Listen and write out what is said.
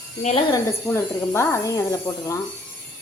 மிளகு 2 ஸ்பூன் எடுத்துருக்கேன்பா, அதையும் அதில் போட்டுக்கலாம்.